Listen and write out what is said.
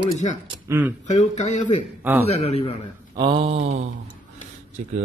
的钱，还有干业费，都在这里边了。哦，这个。